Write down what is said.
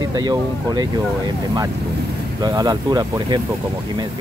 Yo un colegio emblemático, a la altura, por ejemplo, como Jiménez.